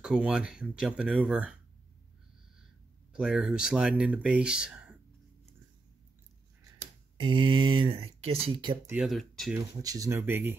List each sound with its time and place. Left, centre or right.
0.0 s speech: centre
3.1 s speech: centre
7.2 s speech: centre
8.9 s speech: centre
9.8 s speech: centre